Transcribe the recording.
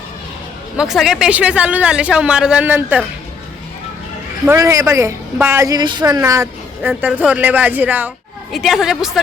मग सगळे पेशवे चालू झाले शाहू महाराजांनंतर. म्हणून हे बघे, बाळाजी विश्वनाथ, नंतर थोरले बाजीराव, इतिहासाचे पुस्तक.